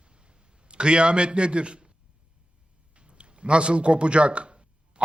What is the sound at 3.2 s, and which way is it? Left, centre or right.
A man's voice, right.